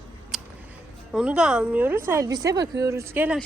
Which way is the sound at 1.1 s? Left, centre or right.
Centre.